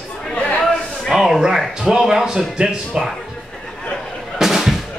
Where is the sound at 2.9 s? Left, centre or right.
Centre.